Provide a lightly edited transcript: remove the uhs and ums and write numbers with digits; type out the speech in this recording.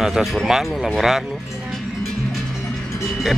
A trasformarlo, lavorarlo e